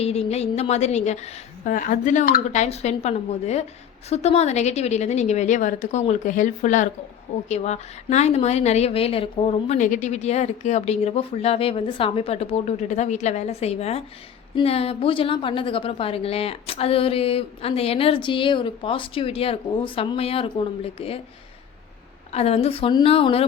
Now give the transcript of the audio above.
ரீடிங்கில் இந்த மாதிரி நீங்கள் அதில் உங்களுக்கு டைம் ஸ்பெண்ட் பண்ணும்போது சுத்தமாக அந்த நெகட்டிவிட்டிலேருந்து நீங்கள் வெளியே வரத்துக்கும் உங்களுக்கு ஹெல்ப்ஃபுல்லாக இருக்கும். ஓகேவா? நான் இந்த மாதிரி நிறைய வேலை இருக்கும், ரொம்ப நெகட்டிவிட்டியாக இருக்குது அப்படிங்கிறப்போ ஃபுல்லாகவே வந்து சாமி பாட்டு போட்டு விட்டுட்டு தான் வீட்டில் வேலை செய்வேன். இந்த பூஜைலாம் பண்ணதுக்கப்புறம் பாருங்களேன், அது ஒரு அந்த எனர்ஜியே ஒரு பாசிட்டிவிட்டியாக இருக்கும், செம்மையாக இருக்கும் நம்மளுக்கு. அதை வந்து சொன்னால் உணர.